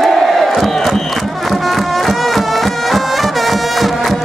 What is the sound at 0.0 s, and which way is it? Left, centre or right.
Crowd, centre.